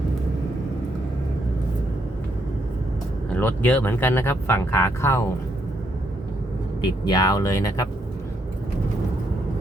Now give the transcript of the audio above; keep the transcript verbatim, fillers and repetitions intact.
รถเยอะเหมือนกันนะครับ ฝั่งขาเข้า ติดยาวเลยนะครับ